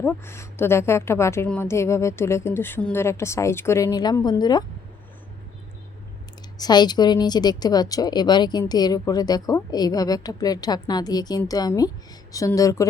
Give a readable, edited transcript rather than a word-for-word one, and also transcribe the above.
তো দেখো একটা বাটির মধ্যে এইভাবে তুলে কিন্তু সুন্দর একটা সাইজ করে নিলাম বন্ধুরা, সাইজ করে নিয়েছি দেখতে পাচ্ছ। এবারে কিন্তু এর উপরে দেখো এইভাবে একটা প্লেট ঢাকনা দিয়ে কিন্তু আমি সুন্দর করে।